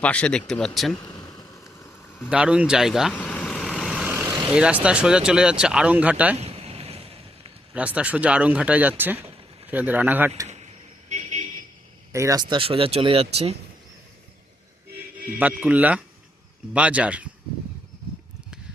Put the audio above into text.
পাশে দেখতে পাচ্ছেন দারুণ জায়গা। এই রাস্তা সোজা চলে যাচ্ছে আড়ংঘাটায়, রাস্তা সোজা আড়ংঘাটায় যাচ্ছে, সেখান থেকে রানাঘাট। এই রাস্তা সোজা চলে যাচ্ছে বাদকুল্লা বাজার।